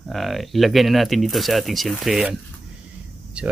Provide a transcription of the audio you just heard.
Ilagay na natin dito sa ating seal tray yan. So